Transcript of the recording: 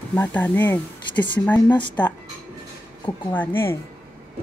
またね、来てしまいました。ここはね、